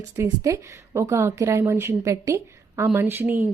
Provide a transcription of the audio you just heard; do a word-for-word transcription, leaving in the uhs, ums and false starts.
తీస్తే ఒక కిరాయి మనిషిని పెట్టి ఆ మనిషిని.